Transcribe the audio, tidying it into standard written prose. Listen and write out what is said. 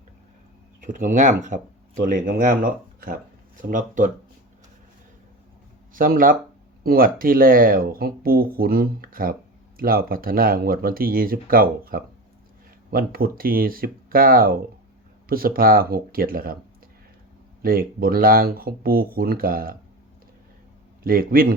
ชุดงามๆครับ ตัวเลขงามๆเนาะครับ สำหรับงวดที่แล้วของปู่ขุนครับ ลาวพัฒนางวดวันที่ 29 ครับ วันพุธที่ 29 พฤษภา 67 แล้วครับ เลขบนล่างของปู่ขุนกะเลขวิน